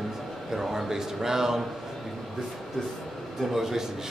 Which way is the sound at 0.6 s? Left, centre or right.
Centre.